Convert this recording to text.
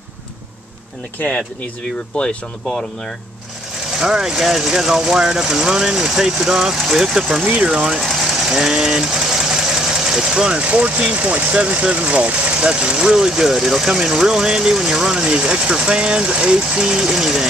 And the cab that needs to be replaced on the bottom there. Alright guys, we got it all wired up and running. We taped it off. We hooked up our meter on it, and it's running 14.77 volts. That's really good. It'll come in real handy when you're running these extra fans, AC, anything.